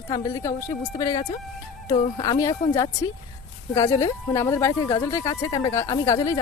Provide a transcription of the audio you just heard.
Thumbnail দেখে অবশ্যই বুঝতে পেরে গেছো। তো আমি এখন যাচ্ছি গাজোলে, মানে আমাদের বাড়ি থেকে গাজলটাই কাছে, তাই আমি গাজলেই।